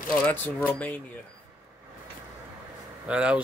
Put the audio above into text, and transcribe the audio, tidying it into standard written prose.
Oh, that's in Romania. That was